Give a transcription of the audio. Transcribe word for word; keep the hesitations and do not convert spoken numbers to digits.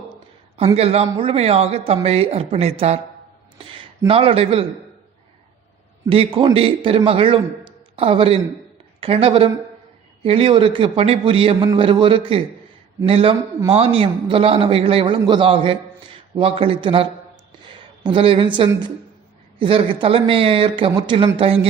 அங்கெல்லாம் முழுமையாக தம்மை அர்ப்பணித்தார். நாளடைவில் டி கோண்டி பெருமகளும் அவரின் கணவரும் எளியோருக்கு பணிபுரிய முன் வருவோருக்கு நிலம், மானியம் முதலானவைகளை வழங்குவதாக வாக்களித்தனர். முதலில் வின்சென்ட் இதற்கு தலைமையேற்க முற்றிலும் தயங்கி.